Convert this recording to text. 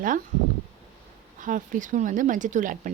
1/2 teaspoon வந்து மஞ்சத்தூள் add பண்ணி.